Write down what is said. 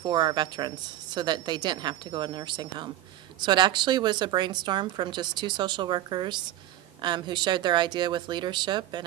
For our veterans so that they didn't have to go to a nursing home. So it actually was a brainstorm from just two social workers who shared their idea with leadership, and